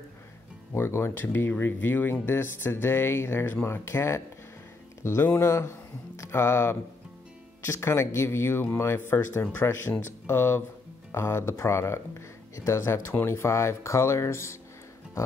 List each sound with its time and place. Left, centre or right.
0.7 s speech: left
5.2 s speech: left